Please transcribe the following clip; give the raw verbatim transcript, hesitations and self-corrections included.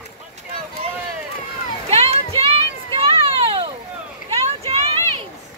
Go, James, go! Go, James!